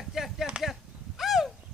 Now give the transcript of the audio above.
Jak, jak, jak.